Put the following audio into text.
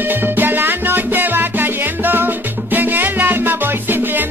Ya la noche va cayendo y en el alma voy sintiendo.